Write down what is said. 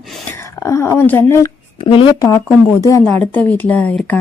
அவன் ஜன்னல் வெளியே பார்க்கும்போது அந்த அடுத்த வீட்டில் இருக்கான்.